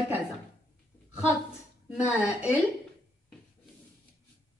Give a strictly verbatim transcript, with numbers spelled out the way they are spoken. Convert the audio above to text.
كذا، خط مائل.